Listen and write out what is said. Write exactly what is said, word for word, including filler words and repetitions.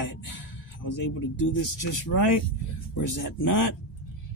I was able to do this just right. Where's that nut?